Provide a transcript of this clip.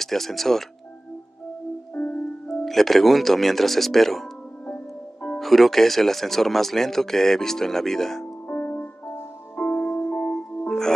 Este ascensor? Le pregunto mientras espero. Juro que es el ascensor más lento que he visto en la vida.